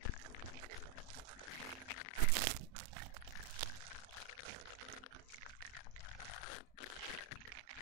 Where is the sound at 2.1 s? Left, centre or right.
Right.